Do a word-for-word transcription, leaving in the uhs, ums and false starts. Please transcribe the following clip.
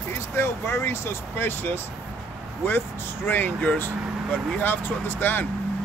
He's still very suspicious with strangers, but we have to understand.